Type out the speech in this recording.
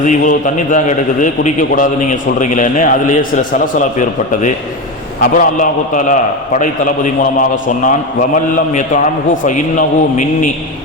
இவ்வளோ தண்ணி தாங்க எடுக்குது, குடிக்கக்கூடாது நீங்கள் சொல்கிறீங்களேன்னு அதுலேயே சில சலசலப்பு ஏற்பட்டது. அப்புறம் அல்லாஹு தாலா படை தளபதி மூலமாக சொன்னான், வமல்லம் யத்அம்ஹு ஃபஇன்னஹு மின்னி.